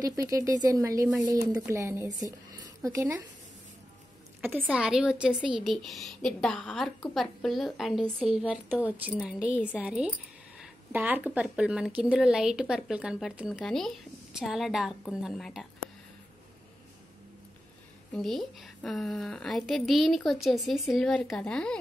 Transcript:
Repeated design మళ్ళీ మళ్ళీ ఎందుకులే అనేసి, ఓకేనా. అయితే శారీ వచ్చేసి ఇది dark purple and సిల్వర్తో వచ్చిందండి ఈ శారీ. డార్క్ పర్పుల్, మనకి ఇందులో లైట్ పర్పుల్ కనపడుతుంది కానీ చాలా డార్క్ ఉందన్నమాట ఇది. అయితే దీనికి వచ్చేసి సిల్వర్ కదా.